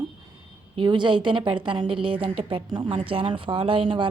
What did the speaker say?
Use అయితేనే పెడతానండి, లేదంటే పెట్టను. మన ఛానల్ ఫాలో అయిన వాళ్ళు.